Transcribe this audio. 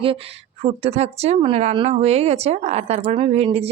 ফুটতে থাকছে, মানে রান্না হয়ে গেছে। আর তারপরে আমি ভেন্ডি।